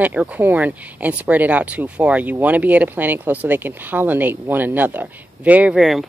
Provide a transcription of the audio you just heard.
Your corn and spread it out too far. You want to be able to plant it close so they can pollinate one another. Very, very important.